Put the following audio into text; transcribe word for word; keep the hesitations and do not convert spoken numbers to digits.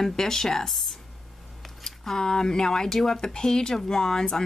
Ambitious. Um, now I do have the Page of Wands on